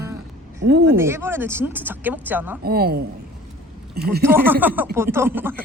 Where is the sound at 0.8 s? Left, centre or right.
Centre.